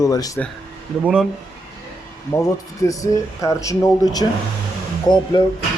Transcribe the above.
İşte. Şimdi bunun mazot filtresi perçinli olduğu için komple.